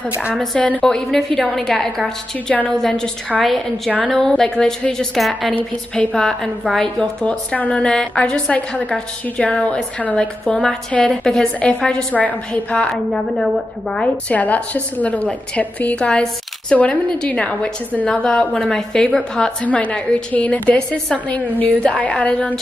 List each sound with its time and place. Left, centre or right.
0.6 s a woman's voice: centre
0.8 s a woman's voice: centre
13.1 s a woman's voice: centre
14.3 s a woman's voice: left
19.6 s a woman's voice: left